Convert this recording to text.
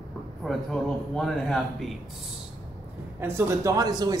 For a total of 1.5 beats. And so the dot is always